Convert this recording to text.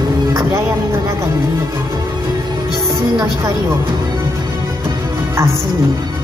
暗闇の中に見えた一寸の光を明日に。